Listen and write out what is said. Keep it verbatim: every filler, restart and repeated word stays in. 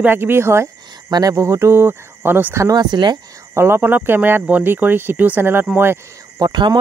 কিবা কিবি হয়, মানে বহুতো অনুষ্ঠানো আছিলে। অলপ অলপ কেমেৰাত বন্দী কৰি সিটো চেনেলত মই প্ৰথমৰ।